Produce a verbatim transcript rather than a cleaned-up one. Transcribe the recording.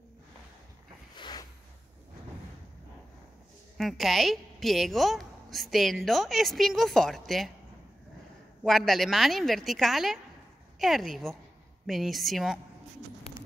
Ok, piego, stendo e spingo forte. Guarda le mani in verticale e arrivo. Benissimo.